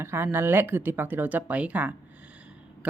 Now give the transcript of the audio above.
นะคะ นั่นแหละคือที่พักที่เราจะไปค่ะ